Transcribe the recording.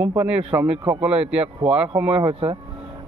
কোম্পানীৰ শ্ৰমিকসকলে এতিয়া খোৱাৰ সময় হৈছে।